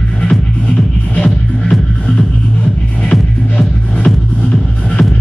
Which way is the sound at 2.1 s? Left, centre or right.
Left.